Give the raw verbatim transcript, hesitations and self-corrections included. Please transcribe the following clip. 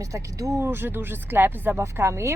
Jest taki duży, duży sklep z zabawkami.